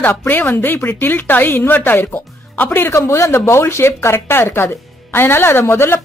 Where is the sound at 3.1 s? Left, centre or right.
Left.